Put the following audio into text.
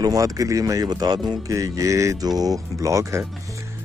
मालूमात के लिए मैं ये बता दूं कि ये जो ब्लॉक है।